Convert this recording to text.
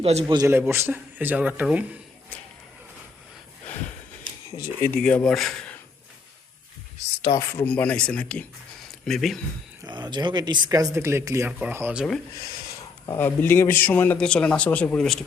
গাজীপুর জেলায় পড়ছে। এই যে আরও একটা রুম, এই যে এদিকে আবার স্টাফ রুম বানাইছে নাকি মেবি। যাই হোক, এটি স্ক্র্যাচ দেখলে ক্লিয়ার করা হওয়া যাবে। বিল্ডিংয়ে বেশি সময় না দিয়ে চলেন আশেপাশের পরিবেশটা।